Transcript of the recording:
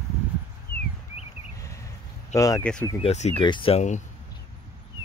Well, I guess we can go see Greystone.